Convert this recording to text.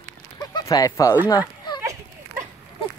Phè phởn á.